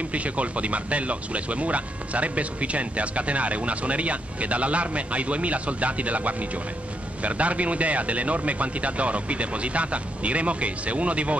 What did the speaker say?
Semplice colpo di martello sulle sue mura sarebbe sufficiente a scatenare una suoneria che dà l'allarme ai 2000 soldati della guarnigione. Per darvi un'idea dell'enorme quantità d'oro qui depositata, diremo che se uno di voi